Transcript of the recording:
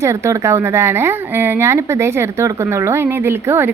ചേർത്ത് കൊടുക്കാവുന്നതാണ്. ഞാനിപ്പോൾ ഇതേ ചേർത്ത് കൊടുക്കുന്നുള്ളൂ. ഇനി ഇതിലേക്ക് ഒരു